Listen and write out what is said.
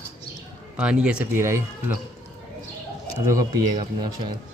पानी कैसे पी रहा है, लो अब देखो पिएगा अपने आप शायद।